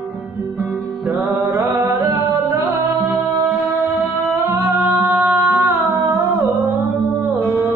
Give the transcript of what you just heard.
Da da da da.